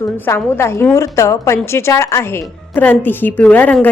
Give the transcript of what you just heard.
सामुदायिक मुहूर्त 45 आहे. क्रांती ही पिवळ्या रंगाची.